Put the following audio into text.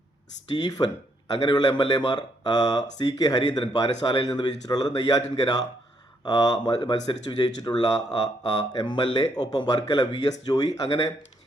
Stephen, അങ്ങനെയുള്ള MLA-മാർ, CK Harindran പാറശാലയിൽ നിന്ന് വിജയിച്ചിട്ടുള്ളത്, നെയ്യാറ്റിൻകര മത്സരിച്ച് വിജയിച്ചിട്ടുള്ള MLA, ഒപ്പം വർക്കല VS Joy, അങ്ങനെ.